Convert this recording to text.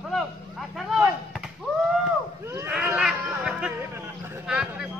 Ajar lo.